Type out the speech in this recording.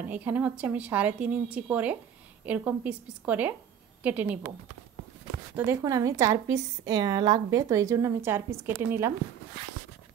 এখানে হচ্ছে আমি 3.5 ইঞ্চি করে এরকম পিস পিস করে কেটে নিব। তো দেখুন আমি 4 পিস লাগবে, তো এই জন্য আমি 4 পিস কেটে নিলাম।